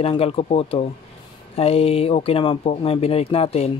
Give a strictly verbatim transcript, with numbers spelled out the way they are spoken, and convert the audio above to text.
Tinanggal ko po to ay okay naman po. Ngayon binalik natin.